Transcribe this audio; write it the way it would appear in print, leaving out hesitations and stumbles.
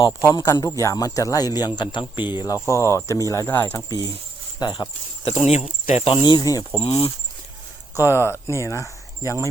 ออกพร้อมกันทุกอย่างมันจะไล่เรียงกันทั้งปี เราก็จะมีรายได้ทั้งปีได้ครับ แต่ตอนนี้นี่ผม ก็นี่นะยังไม่